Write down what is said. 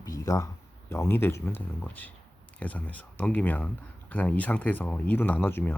B가 0이 돼주면 되는 거지. 계산해서 넘기면 그냥 이 상태에서 2로 나눠주면.